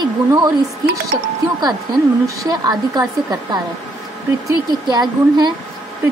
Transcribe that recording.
गुणों और इसकी शक्तियों का अध्ययन मनुष्य आदिकाल से करता है। पृथ्वी के क्या गुण हैं?